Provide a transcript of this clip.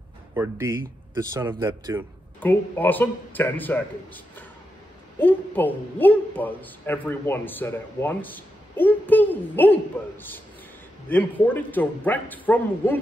Or D, the son of Neptune? Cool, awesome, 10 seconds. Oompa Loompas, everyone said at once. Oompa Loompas. Imported direct from